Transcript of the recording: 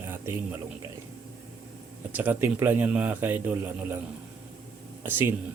Ating malunggay. At saka timpla niyan mga ka-idol, ano lang, asin.